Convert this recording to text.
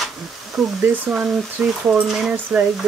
Cook this one 3-4 minutes like